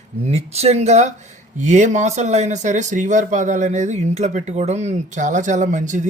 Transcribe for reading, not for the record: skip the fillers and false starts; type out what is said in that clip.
నిత్యంగా ఏ మాసంలో అయినా సరే శ్రీవారి పాదాలు అనేది ఇంట్లో పెట్టుకోవడం చాలా చాలా మంచిది.